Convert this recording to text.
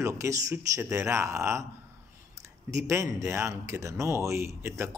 Che succederà dipende anche da noi e da